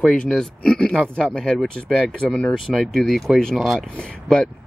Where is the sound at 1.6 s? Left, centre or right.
Centre.